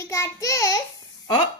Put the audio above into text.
I got this. Oh,